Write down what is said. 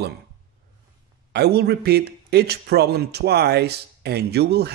I will repeat each problem twice and you will